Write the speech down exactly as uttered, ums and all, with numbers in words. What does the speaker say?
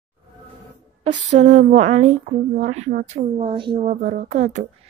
Assalamualaikum warahmatullahi wabarakatuh.